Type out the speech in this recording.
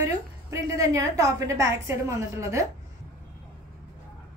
ഒരു പ്രിന്റ് തന്നെയാണ് ടോപ്പിന്റെ ബാക്ക് സൈഡും വന്നിട്ടുള്ളത്.